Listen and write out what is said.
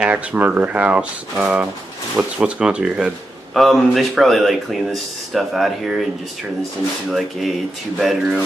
Axe murder house. What's going through your head? They should probably like clean this stuff out here and just turn this into like a 2-bedroom.